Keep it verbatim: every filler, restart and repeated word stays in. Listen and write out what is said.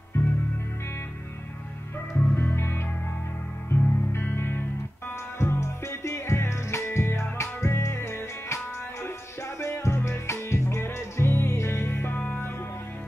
fifty A M G on my wrist, I shopping overseas, get a G five.